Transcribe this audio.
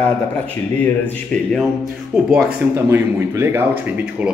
Prateleiras, espelhão. O box tem um tamanho muito legal, te permite colocar